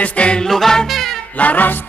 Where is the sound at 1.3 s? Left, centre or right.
Left.